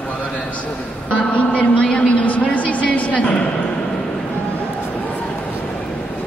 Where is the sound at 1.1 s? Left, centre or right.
Left.